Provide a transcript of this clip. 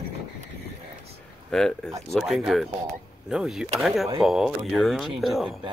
That is looking good. Paul. No, I got Paul. Oh, you're on Bill.